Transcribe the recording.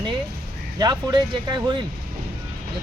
आणि यापुढे जे काय होईल.